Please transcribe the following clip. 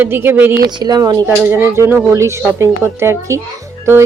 দিকে বেরিয়েছিলাম অনিকা রোজানের জন্য হোলির শপিং করতে আর কি। তো।